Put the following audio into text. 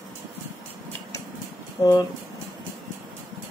और।